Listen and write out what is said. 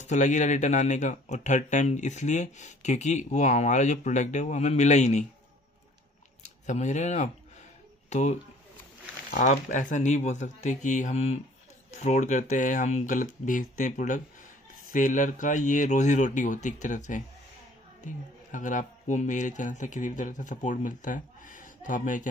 तो लग ही रहा रिटर्न आने का, और थर्ड टाइम इसलिए क्योंकि वो हमारा जो प्रोडक्ट है वो हमें मिला ही नहीं। समझ रहे हो ना आप? तो आप ऐसा नहीं बोल सकते कि हम फ्रॉड करते हैं, हम गलत भेजते हैं प्रोडक्ट। सेलर का ये रोज़ी रोटी होती है एक तरह से, ठीक है। अगर आपको मेरे चैनल से किसी भी तरह से सपोर्ट मिलता है तो आप मेरे चैनल।